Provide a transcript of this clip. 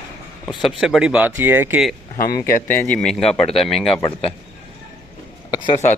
और सबसे बड़ी बात यह है कि हम कहते हैं जी महंगा पड़ता है, महंगा पड़ता है। अक्सर।